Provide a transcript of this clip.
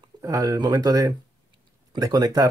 Al momento de desconectar.